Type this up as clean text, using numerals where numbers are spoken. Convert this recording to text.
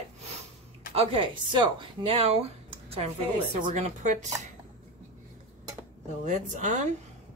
Okay, so now time for the lids. So we're gonna put the lids on.